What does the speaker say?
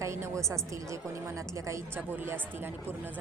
काही नवस असतील, जे कोणी मनातल्या काही इच्छा बोलल्या असतील आणि पूर्ण.